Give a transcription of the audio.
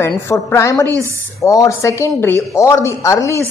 For primary or secondary or the early.